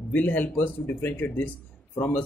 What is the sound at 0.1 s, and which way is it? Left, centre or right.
Speech, left.